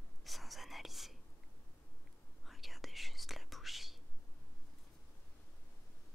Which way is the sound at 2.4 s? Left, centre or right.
Centre.